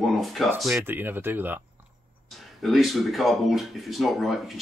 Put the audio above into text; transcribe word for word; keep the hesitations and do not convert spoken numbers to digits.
One-off cuts. It's weird that you never do that. At least with the cardboard, if it's not right, you can